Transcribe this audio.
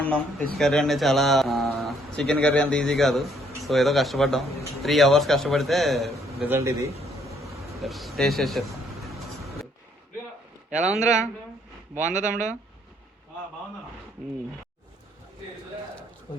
ఉన్నాం. Fish curry అంటే చాలా, చికెన్ కర్రీ అంత ఈజీ కాదు. సో ఏదో కష్టపడ్డాం. 3 అవర్స్ కష్టపడితే రిజల్ట్ ఇది. టేస్ట్ చేసి చెప్తాం. ఎలా ఉందిరా? బాగుందా తమ్ముడు?